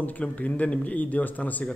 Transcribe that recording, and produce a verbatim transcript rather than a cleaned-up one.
ಒಂದು ಕಿಲೋಮೀಟರ್ ಹಿಂದೆ ನಿಮಗೆ ಈ ದೇವಸ್ಥಾನ ಸಿಗುತ್ತೆ.